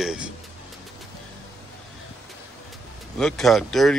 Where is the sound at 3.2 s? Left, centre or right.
Centre.